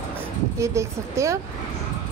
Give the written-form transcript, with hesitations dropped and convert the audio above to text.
ये देख सकते हैं आप।